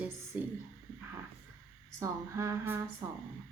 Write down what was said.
74นะคะ2552